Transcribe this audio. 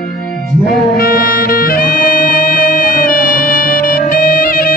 जय।